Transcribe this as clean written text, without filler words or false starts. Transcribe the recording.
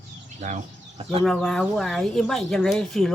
ดาว จนว่าว่าอีไม่จังได๋ซื้อ